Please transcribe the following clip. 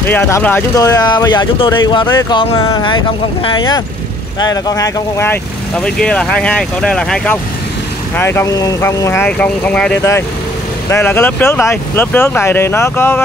Bây giờ tạm thời chúng tôi đi qua tới con 2002 nhé. Đây là con 2002, còn bên kia là 22, còn đây là 20. 200 2002 DT. Đây là cái lớp trước đây. Lớp trước này thì nó có.